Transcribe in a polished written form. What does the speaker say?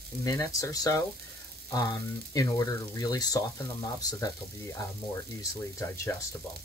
Minutes or so in order to really soften them up so that they'll be more easily digestible.